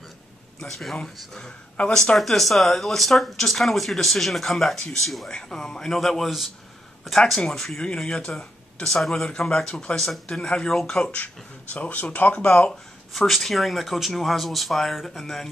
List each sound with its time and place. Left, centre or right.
0.6 s speech: centre
2.1 s speech: centre
5.3 s speech: centre
7.2 s speech: centre; by 12.4 s left
13.1 s speech: centre